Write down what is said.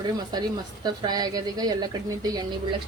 ನೋಡ್ರಿ, ಮಸಾಲೆ ಮಸ್ತ್ ಫ್ರೈ ಆಗ್ಯದ. ಈಗ ಎಲ್ಲ ಕಡೆ ನಿಂತು ಎಣ್ಣೆ ಬೀಳಕ್ಕೆ.